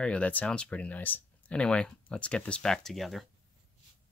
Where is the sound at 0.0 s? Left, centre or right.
Centre.